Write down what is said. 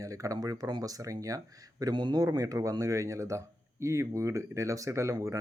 Kadampazhipuram bus ഇറങ്ങിയ ഒരു 300 metre വന്നു കഴിഞ്ഞാൽ ഇതാ ഈ വീട്, ലെഫ്റ്റ് സൈഡിലെല്ലാം വീടാണ്.